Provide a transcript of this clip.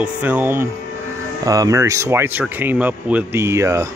Film. Mary Schweitzer came up with the